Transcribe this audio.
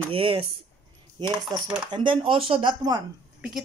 Yes. Yes, that's right. And then also that one. Pick it.